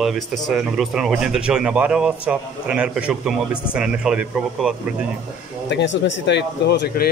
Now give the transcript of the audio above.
Vy jste se na druhou stranu hodně drželi, nabádal vás třeba trenér Pešo k tomu, abyste se nenechali vyprovokovat proti nim? Tak něco jsme si tady toho řekli.